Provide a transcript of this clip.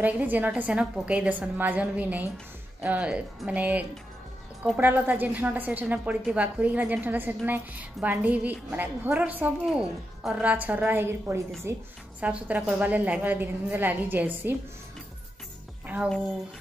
କିନି ଯେନଟା ସେନ ପକେଇ ଦେସନ୍, ମାଜନ୍ ବି ନାଇଁ। ମାନେ କପଡ଼ା ଲତା ଯେନ୍ଠାନଟା ସେଠାନେ ପଡ଼ିଥିବା, ଖୁରିଗିନା ଯେନ୍ଠାନେ ସେଠାନେ, ବାଣ୍ଢି ବି, ମାନେ ଘରର୍ ସବୁ ଅର୍ରା ଛର୍ରା ହେଇକିରି ପଡ଼ିଥିସି। ସାଫ ସୁତରା କରବାର୍ ଲାଗି ଦିନେ ଦିନେ ଲାଗି ଯାଏସି। ଆଉ।